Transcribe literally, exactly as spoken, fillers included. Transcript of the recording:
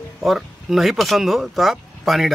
और नहीं पसंद हो तो आप पानी डाल।